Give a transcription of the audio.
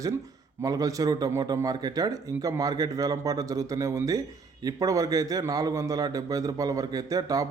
Mulakalacheruvu tomato market yard. ఇంకా market వేలంపాట జరుగుతూనే ఉంది. ఇప్పటి వరకు అయితే 475 రూపాయల వరకు అయితే టాప్.